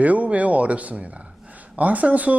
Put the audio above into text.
매우 매우 어렵습니다. 학생 수